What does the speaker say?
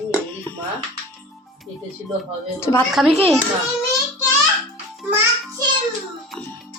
মা পেটেছিল হবে। তুই ভাত খাবি কি?